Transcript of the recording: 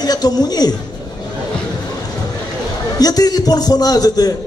Για το μουνί. Γιατί λοιπόν φωνάζετε;